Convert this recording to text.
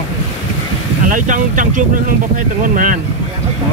ឥឡូវចង់ជួបនៅក្នុងប្រភេទទម្ងន់ប៉ុន្មាន?